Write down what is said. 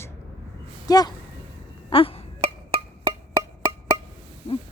Gel. Al.